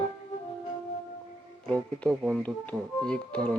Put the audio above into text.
প্রকৃত বন্ধুত্ব এক ধরনের।